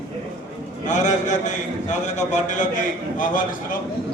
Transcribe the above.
నాగరాజు గారిని సాధారణంగా పార్టీలోకి ఆహ్వానిస్తున్నాం.